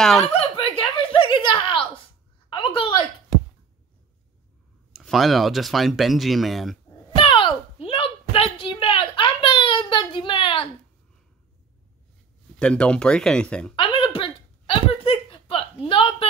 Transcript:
I'm gonna break everything in the house. I'm gonna go like. Fine, I'll just find Benji Man. No! No Benji Man! I'm better than Benji Man! Then don't break anything. I'm gonna break everything, but not